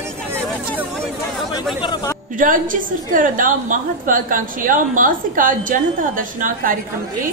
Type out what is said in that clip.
ರಾಜ್ಯ ಸರ್ಕಾರದ ಮಹತ್ವಾಕಾಂಕ್ಷೆಯ ಮಾಸಿಕ ಜನತಾ ದರ್ಶನ ಕಾರ್ಯಕ್ರಮಕ್ಕೆ.